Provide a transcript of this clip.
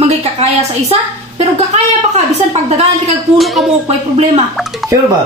Manggay kakaya sa isa, pero kakaya pa ka bisan pagdagaan ti kag pulo ka buok, may problema. Sure ba?